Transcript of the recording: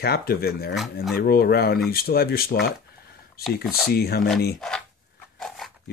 Captive in there, and they roll around, and you still have your slot, so you can see how many you